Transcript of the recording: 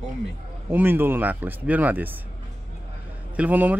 10 ming. 10 ming dollar narx qilishdi, bermadingiz. Telefon nomeri?